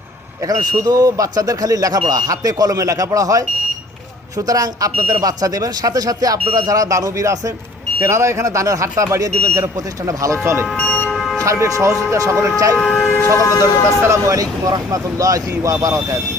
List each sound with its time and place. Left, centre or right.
0.4 s speech: right
10.8 s vehicle: left
11.1 s a sound: centre
11.4 s speech: right
12.7 s speech: centre
13.0 s speech: left
13.4 s speech: left
14.0 s speech: right